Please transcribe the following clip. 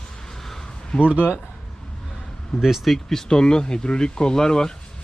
Burada destek pistonlu hidrolik kollar var.